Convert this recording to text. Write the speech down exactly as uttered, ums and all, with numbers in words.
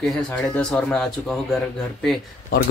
है साढ़े दस और मैं आ चुका हूँ घर घर पे। और।